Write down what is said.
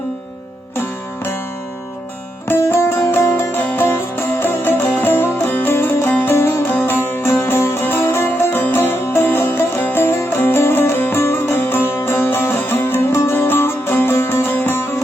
(no speech)